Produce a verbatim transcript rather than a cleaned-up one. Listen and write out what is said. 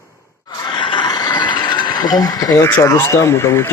ওকে, এই হচ্ছে অবস্থা মোটামুটি।